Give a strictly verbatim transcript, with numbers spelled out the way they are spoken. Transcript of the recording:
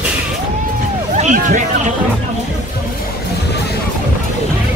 Y frena.